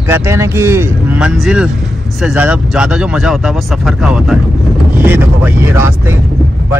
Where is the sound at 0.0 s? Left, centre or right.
Centre.